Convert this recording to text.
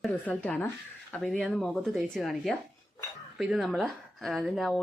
റിസൾട്ടാണ്. അപ്പോൾ ഇത് ഞാൻ മുഖത്ത് തേച്ച് കാണിക്കാം. അപ്പോൾ ഇത് നമ്മൾ അതിന്റെ ആ.